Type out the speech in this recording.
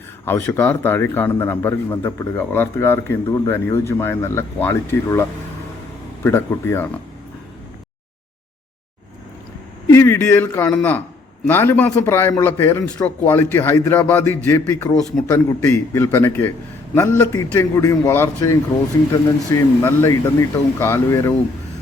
ആവശ്യക്കാർ താഴെ കാണുന്ന നമ്പറിൽ ബന്ധപ്പെടുക. വളർത്തുകാർക്ക് എന്തുകൊണ്ടും അനുയോജ്യമായ നല്ല ക്വാളിറ്റിയിലുള്ള പിടക്കുട്ടിയാണ്. ഈ വീഡിയോയിൽ കാണുന്ന 4 മാസം പ്രായമുള്ള parent stock quality Hyderabadi JP cross മുട്ടൻകുട്ടി വിൽപ്പനയ്ക്ക്. നല്ല തീറ്റയും കൂടിയും വളർച്ചയും ക്രോസിംഗ് ടെൻഡൻസിയും നല്ല ഇടനീട്ടവും കാലുയരവും.